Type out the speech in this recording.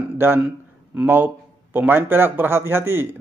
Dan mau pemain Perak berhati-hati.